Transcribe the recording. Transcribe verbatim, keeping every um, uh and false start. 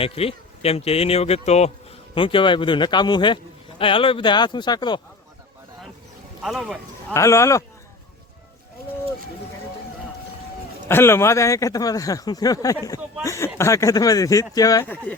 નાખવી, કેમ કે એની વગર તો શું કહેવાય, બધું નકામું છે. આ હાલો, એ બધા હાથ હું સાકરો. હાલો ભાઈ. હાલો હાલો હાલો. મારે અહીંયા કઈ તમારે શું કહેવાય, આ કઈ તમારી રીત કહેવાય.